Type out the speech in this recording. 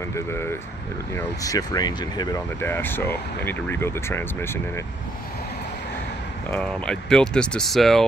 Into the, you know, shift range inhibit on the dash, so I need to rebuild the transmission in it. I built this to sell.